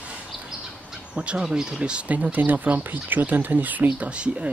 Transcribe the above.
What's up, it is Daniel Daniel from pjordan23.ca.